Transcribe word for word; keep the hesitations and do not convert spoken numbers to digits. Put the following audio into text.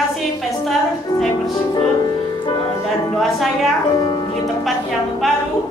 Kasih Pastor, saya bersyukur dan doa saya di tempat yang baru.